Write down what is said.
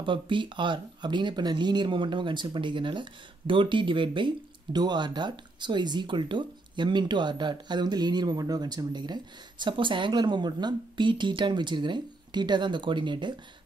அப்போ பிஆர் அப்படின்னு இப்போ நான் linear மொமெண்டமாக consider பண்ணிக்கிறதுனால dou T divide by dou r dot, so is equal to m into r dot. அது வந்து லீனியர் மொமெண்டமாக கன்சிடர் பண்ணிக்கிறேன். சப்போஸ் ஆங்குலர் மொமெண்ட்னா பி டீட்டான்னு வச்சிருக்கிறேன். டீட்டா தான் அந்த கோஆர்டினேட்டு.